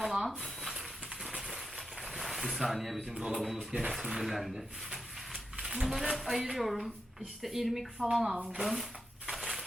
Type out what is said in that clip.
Falan. Bir saniye, bizim dolabımız gene sinirlendi. Bunları hep ayırıyorum. İşte irmik falan aldım.